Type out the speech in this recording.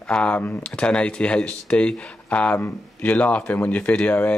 1080 HD, you're laughing when you're videoing.